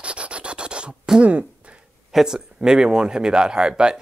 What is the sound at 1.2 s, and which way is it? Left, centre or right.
Speech, right.